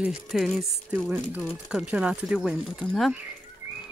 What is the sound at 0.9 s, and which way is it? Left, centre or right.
Speech, right.